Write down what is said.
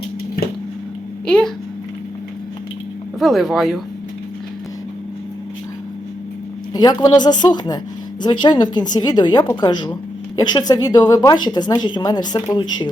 І виливаю. Як воно засохне, звичайно, в кінці відео я покажу. Якщо це відео ви бачите, значить, у мене все вийшло.